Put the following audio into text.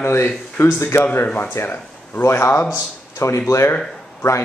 Finally, who's the governor of Montana? Roy Hobbs, Tony Blair, Brian.